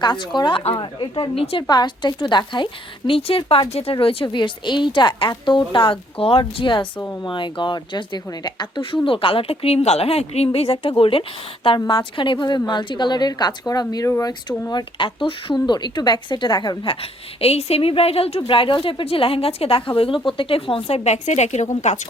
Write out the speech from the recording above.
কাজ করা। আর এটার নিচের পার্টটা একটু দেখাই। নিচের পার্ট যেটা রয়েছে ভিউয়ার্স, এইটা এতটা gorgeous, oh my god, just দেখুন এটা এত সুন্দর। কালারটা ক্রিম কালার, হ্যাঁ, ক্রিম বেজ একটা গোল্ডেন, তার মাঝখানে এভাবে মাল্টি কালারের কাজ করা, mirror work, stone work, এত সুন্দর। একটু ব্যাক সাইডটা দেখাবেন। হ্যাঁ, এই semi bridal two bridal টাইপের যে লেহেঙ্গা আজকে দেখাবো, এগুলো প্রত্যেকটাই front side back side একই রকম কাজ।